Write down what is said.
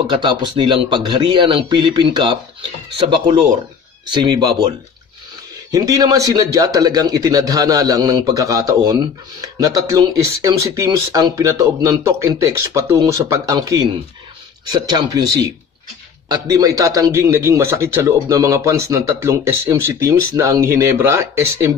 Pagkatapos nilang pagharian ang Philippine Cup sa Bacolor, semi-bubble. Hindi naman sinadya, talagang itinadhana lang ng pagkakataon na tatlong SMC teams ang pinataob ng Talk and Text patungo sa pag-angkin sa championship. At di maitatangging naging masakit sa loob ng mga fans ng tatlong SMC teams na ang Ginebra, SMB.